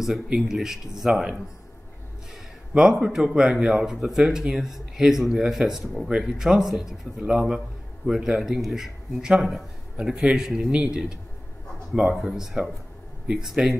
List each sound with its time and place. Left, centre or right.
0.0 s a man's voice: centre
2.7 s a man's voice: centre